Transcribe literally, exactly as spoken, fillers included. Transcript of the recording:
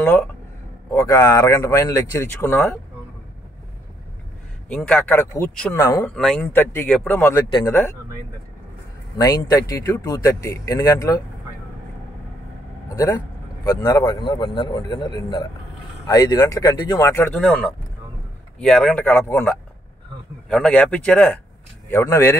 ఒక అరగంట పైన లెక్చర్ ఇచ్చుకున్నావా? ఇంకా అక్కడ కూర్చున్నాము. నైన్ థర్టీకి ఎప్పుడో మొదలెట్టాం కదా, nine thirty to two thirty ఎన్ని గంటలు? అదేనా పదిన్నర, పదకొండున్నర, పన్నెండున్నర, ఒంటి గంట, రెండున్నర, ఐదు గంటలు కంటిన్యూ మాట్లాడుతూనే ఉన్నాం. ఈ అరగంట కలపకుండా. ఏమన్నా గ్యాప్ ఇచ్చారా? ఎవరన్నా వేరే?